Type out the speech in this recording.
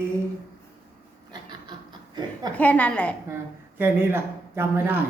แค่นั้นแหละ แค่นี้แหละจำไม่ได้